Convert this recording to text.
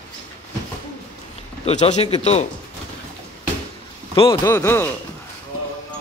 또 자신 있게 또. 더, 더, 더.